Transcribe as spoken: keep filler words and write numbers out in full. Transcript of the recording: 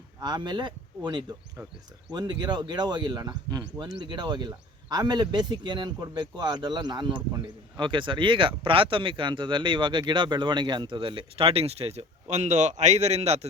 ಆಮೇಲೆ ಉಣಿದ್ದು. Okay sir ಒಂದು ಗಿಡ ಗಿಡ ಹೋಗಿಲ್ಲ ಅಣ್ಣ. ಹ್ಮ್. ಒಂದು ಗಿಡ ಹೋಗಿಲ್ಲ. ಆಮೇಲೆ ಬೇಸಿಕ್ ಏನೇನು ಕೊಡಬೇಕು ಅದೆಲ್ಲ ನಾನು ನೋಡ್ಕೊಂಡಿದ್ದೀನಿ. ಓಕೆ ಸರ್, ಈಗ ಪ್ರಾಥಮಿಕ ಹಂತದಲ್ಲಿ, ಇವಾಗ ಗಿಡ ಬೆಳವಣಿಗೆ ಹಂತದಲ್ಲಿ ಸ್ಟಾರ್ಟಿಂಗ್ ಸ್ಟೇಜು ಒಂದು ಐದರಿಂದ ಹತ್ತು.